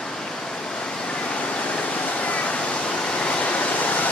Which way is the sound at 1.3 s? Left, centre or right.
Left.